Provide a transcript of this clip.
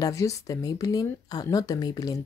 I've used the Maybelline, not the Maybelline,